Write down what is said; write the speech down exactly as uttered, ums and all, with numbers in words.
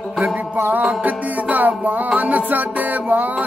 نبی پاک دی زبان ساڈے۔